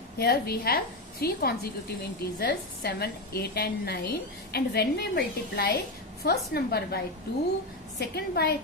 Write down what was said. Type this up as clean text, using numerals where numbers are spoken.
Here we have three consecutive integers 7, 8 and 9, and when we multiply first number by 2, second by